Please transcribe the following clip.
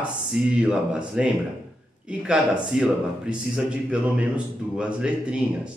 Sílabas, lembra? E cada sílaba precisa de pelo menos duas letrinhas.